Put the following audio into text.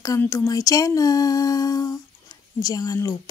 Welcome to my channel. Jangan lupa.